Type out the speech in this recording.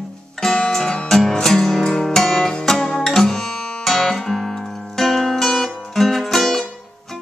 (no speech)